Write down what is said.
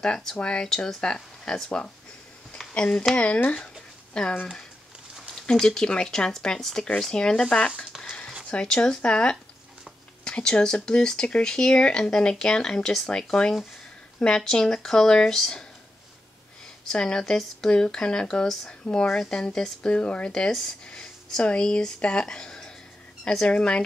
That's why I chose that as well. And then I do keep my transparent stickers here in the back. So I chose that. I chose a blue sticker here, and then again I'm just like going, matching the colors. So I know this blue kind of goes more than this blue or this. So I use that as a reminder.